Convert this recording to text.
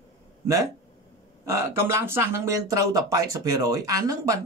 ណា កម្លាំងផ្សះនឹងមានត្រូវតែ80% អាហ្នឹងបាន។